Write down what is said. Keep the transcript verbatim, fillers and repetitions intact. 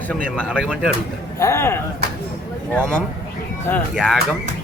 మేము అడగమంటే అడుగుతా. హోమం, యాగం.